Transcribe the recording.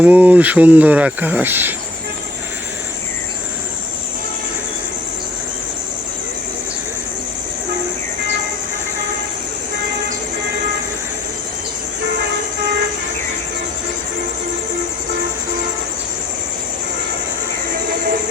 কেমন সুন্দর আকাশ।